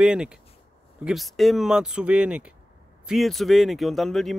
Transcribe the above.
Wenig. Du gibst immer zu wenig. Viel zu wenig. Und dann will die